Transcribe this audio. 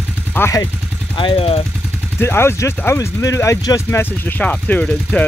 I just messaged the shop too to